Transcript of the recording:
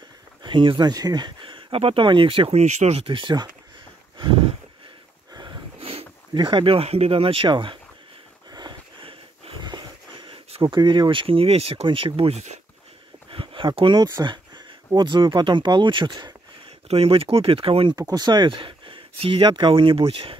И не знать. А потом они их всех уничтожат, и все. Лиха беда начала. Сколько веревочки не весь, кончик будет. Окунуться, отзывы потом получат. Кто-нибудь купит, кого-нибудь покусают, съедят кого-нибудь.